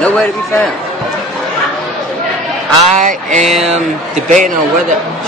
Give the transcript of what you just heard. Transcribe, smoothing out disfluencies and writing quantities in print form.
Nowhere to be found. I am debating on whether